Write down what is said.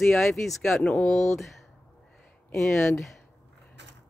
The ivy's gotten old and